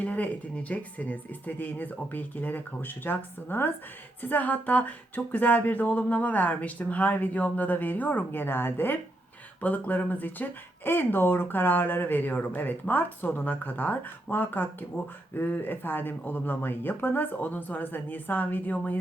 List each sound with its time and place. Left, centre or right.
0.0 s speech: left
9.6 s speech: left